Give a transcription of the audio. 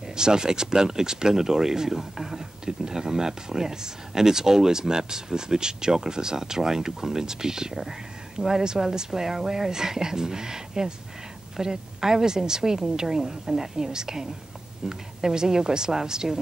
Self-explanatory if you didn't have a map for it. Yes. And it's always maps with which geographers are trying to convince people. Sure. We might as well display our wares. Yes. Yes. But I was in Sweden during when that news came. There was a Yugoslav student.